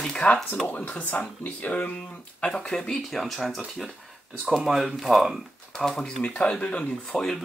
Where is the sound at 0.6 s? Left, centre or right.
Left; by 3.6 s centre.